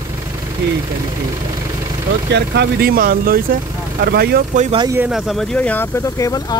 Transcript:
ठीक है जी, ठीक है। तो चरखा विधि मान लो इसे। और भाइयों कोई भाई ये ना समझियो यहाँ पे तो केवल।